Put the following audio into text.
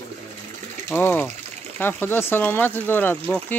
Худо саломат дорад. Боқӣ.